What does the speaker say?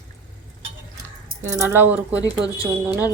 இது நல்லா ஒரு கொதி கொதிச்சு வந்தோடனே.